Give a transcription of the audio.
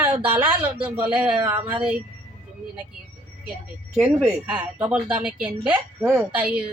দালাল বলে আমার এই জমি নাকি কেনবে। কেনবে? হ্যাঁ, ডবল দামে কেনবে। হ্যাঁ। তাই।